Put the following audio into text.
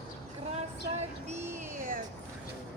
Красавец!